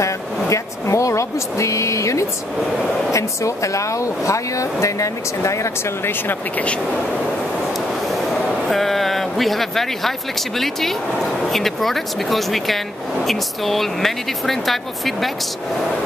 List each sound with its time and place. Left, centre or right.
0.0 s speech: left
6.0 s speech: left
8.1 s speech: centre